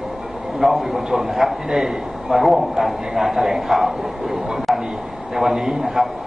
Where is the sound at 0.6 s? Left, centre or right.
Centre.